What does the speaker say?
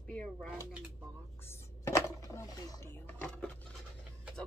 Be a random box. No big deal. It's